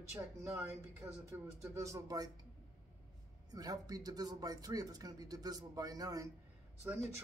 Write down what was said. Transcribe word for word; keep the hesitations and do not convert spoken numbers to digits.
Check nine, because if it was divisible by, it would have to be divisible by three if it's gonna be divisible by nine. So then you